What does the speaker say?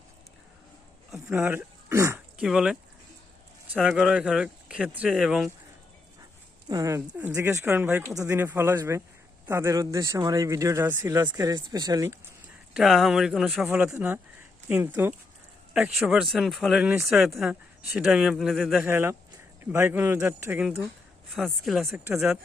আপনার কি বলে চারা করার ক্ষেত্রে এবং জিজ্ঞেস করেন ভাই কতদিনে ফল আসবে, তাদের উদ্দেশ্যে আমার এই ভিডিওটা ছিল আজকের স্পেশালি। এটা আহামরি কোনো সফলতা না, কিন্তু 100% ফলের নিশ্চয়তা সেটা আমি আপনাদের দেখাইলাম। বাইকোনুর জাতটা কিন্তু ফার্স্ট ক্লাস একটা জাত।